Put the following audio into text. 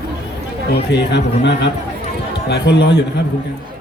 โอเคครับขอบคุณมากครับ หลายคนรออยู่นะครับขอบคุณครับ